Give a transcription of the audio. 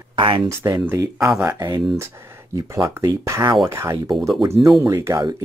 And then the other end, you plug the power cable that would normally go